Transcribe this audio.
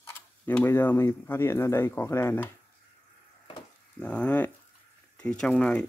Nhưng bây giờ mình phát hiện ra đây có cái đèn này. Đấy. Thì trong này.